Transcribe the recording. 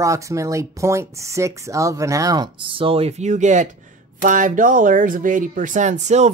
Approximately 0.6 of an ounce. So if you get $5 of 80% silver,